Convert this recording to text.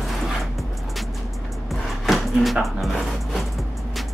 Intact naman.